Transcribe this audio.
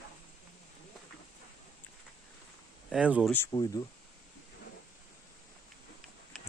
En zor iş buydu.